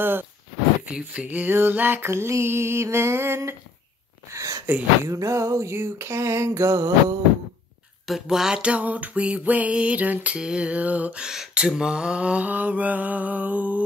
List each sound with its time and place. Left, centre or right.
0.0 s speech: right
0.8 s music: right
1.7 s mantra: right
2.0 s a sound: right
4.3 s a sound: right
5.0 s music: right
5.8 s a sound: right
8.1 s speech: centre
8.6 s music: right
11.2 s music: centre
12.4 s mantra: right